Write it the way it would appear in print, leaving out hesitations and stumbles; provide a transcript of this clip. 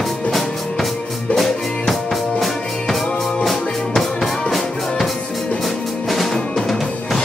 Baby, you're the only one I run to.